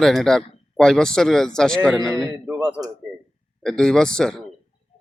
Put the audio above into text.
এটা কয় বছর চাষ করেন আপনি? 2 বছর হয়েছে। এই 2 বছর।